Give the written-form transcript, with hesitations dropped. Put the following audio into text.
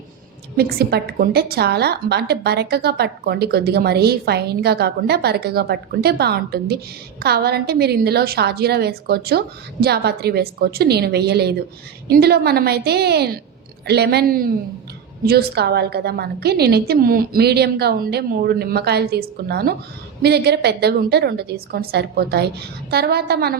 Mixie పట్టుకుంటే చాలా అంటే బరకగా పట్టుకోండి, కొద్దిగా మరీ ఫైన్గా కాకుండా బరకగా పట్టుకుంటే బాగుంటుంది. కావాలంటే మీరు ఇందులో షాజీరా వేసుకోవచ్చు, జాపత్రి వేసుకోవచ్చు, నేను వేయలేదు. ఇందులో మనమైతే లెమన్ జ్యూస్ కావాలి కదా మనకి, నేనైతే మీడియంగా ఉండే 3 నిమ్మకాయలు తీసుకున్నాను. మీ దగ్గర పెద్దవి ఉంటే 2 తీసుకొని సరిపోతాయి. తర్వాత మనం